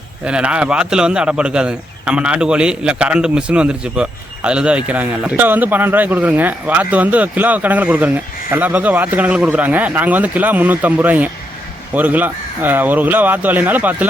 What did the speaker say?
நான் வாத்தில் வந்து அடப்படுக்காதுங்க. நம்ம நாட்டுக்கோழி இல்லை கரண்ட் மிஷின் வந்துருச்சு இப்போ, அதில் தான் வைக்கிறாங்க எல்லாம். முட்டை வந்து 12 ரூபாய்க்கு கொடுக்குறோங்க. வாத்து வந்து கிலோ கணக்கில் கொடுக்குறோங்க. எல்லா பக்கம் வாத்து கணக்கில் கொடுக்குறாங்க. நாங்கள் வந்து கிலோ 350 ரூபாய்ங்க. ஒரு கிலோ வாத்து விலைனாலும் 10 கிலோ.